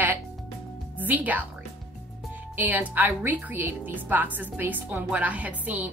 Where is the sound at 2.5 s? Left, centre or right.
Right.